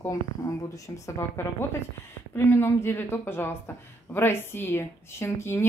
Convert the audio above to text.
В будущем собакой работать в племенном деле, то, пожалуйста, в России щенки не